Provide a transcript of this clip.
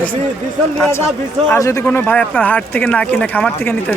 আচ্ছা, আর যদি কোনো ভাই আপনার হাট থেকে না কিনে খামার থেকে নিতে